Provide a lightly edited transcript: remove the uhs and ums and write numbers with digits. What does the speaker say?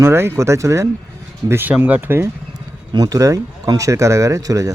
পুনরায় কোথায় চলে যান? বিশ্রামঘাট হয়ে মথুরায় কংসের কারাগারে চলে যান।